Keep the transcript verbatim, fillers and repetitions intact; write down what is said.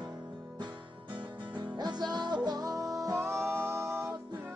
As I walk through.